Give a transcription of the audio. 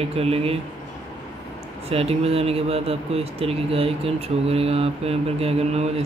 कर लेंगे। सेटिंग में जाने के बाद आपको इस तरीके का आइकन शो करेगा। आपको यहाँ पर क्या करना होगा,